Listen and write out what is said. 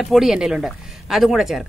പൊടി എന്റെ കയ്യിലുണ്ട്, അതും കൂടെ ചേർക്കാം.